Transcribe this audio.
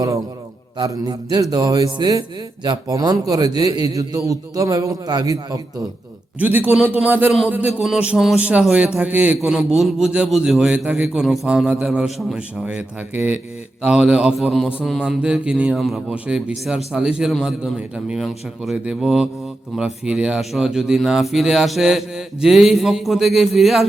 বরং তার নির্দেশ দেওয়া হয়েছে যা প্রমাণ করে যে এই যুদ্ধ উত্তম এবং তাগিদ প্রাপ্ত। যদি কোনো তোমাদের মধ্যে কোনো সমস্যা হয়ে থাকে, কোনো ভুল বুঝাবুঝি হয়ে থাকে, কোনো পাওনা দেওয়ার সমস্যা হয়ে থাকে, তাহলে অপর মুসলমানদেরকে নিয়ে আমরা বসে বিচার সালিসের মাধ্যমে এটা মীমাংসা করে দেব। তোমরা ফিরে আসো। যদি না ফিরে আসে, যেই পক্ষ থেকে ফিরে আসবে।